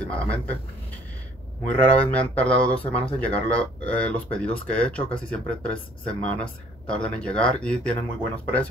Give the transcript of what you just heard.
Aproximadamente. Muy rara vez me han tardado 2 semanas en llegar los pedidos que he hecho, casi siempre 3 semanas tardan en llegar y tienen muy buenos precios.